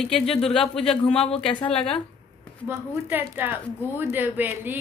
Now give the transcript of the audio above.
के जो दुर्गा पूजा घुमा वो कैसा लगा? बहुत अच्छा, गुड, वेरी।